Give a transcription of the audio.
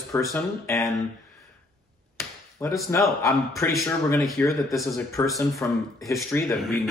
Person and let us know. I'm pretty sure we're going to hear that this is a person from history that we